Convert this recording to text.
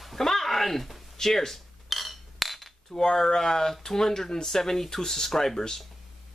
Come on! Cheers! To our 272 subscribers.